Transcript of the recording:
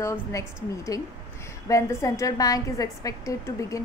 Reserve's next meeting, when the central bank is expected to begin